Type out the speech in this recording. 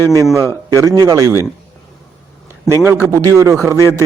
നിന്ന് എറിഞ്ഞുകളയുവിൻ. നിങ്ങൾക്ക് പുതിയൊരു ഹൃദയത്തെ